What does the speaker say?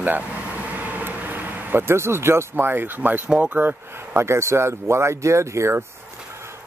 That. But this is just my smoker. Like I said, what I did here,